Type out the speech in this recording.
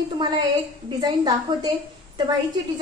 तुम्हाला एक डिझाईन दाखवते. तर बाहीची डिझाईन.